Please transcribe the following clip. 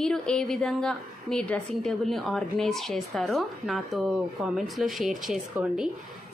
మీరు ఏ విధంగా మీ dressing టేబుల్ని organise చేస్తారో నాతో కామెంట్స్లో షేర్ చేసుకోండి.